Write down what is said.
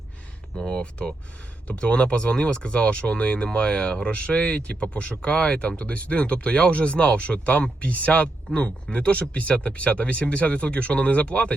мого авто. Тобто вона позвонила, сказала, що у неї немає грошей, типа пошукай там туди-сюди. Ну, тобто я вже знав, що там 50, ну не то, що 50 на 50, а 80%, що вона не заплатить.